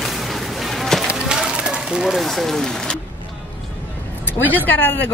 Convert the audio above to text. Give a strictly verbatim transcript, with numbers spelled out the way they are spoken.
What they saying to you? We just got out of the